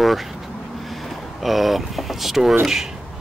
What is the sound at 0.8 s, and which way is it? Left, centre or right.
Vehicle, centre.